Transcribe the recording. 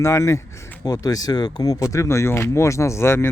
Оригінальний. От, тобто, кому потрібно, його можна замінити.